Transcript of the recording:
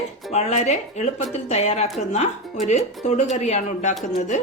വളരെ എളുപ്പത്തിൽ തയ്യാറാക്കുന്ന ഒരു തൊടുകറിയാണ് ഉണ്ടാക്കുന്നത്.